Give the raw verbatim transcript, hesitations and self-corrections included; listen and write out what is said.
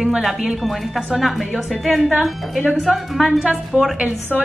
Tengo la piel como en esta zona me dio setenta. En lo que son manchas por el sol,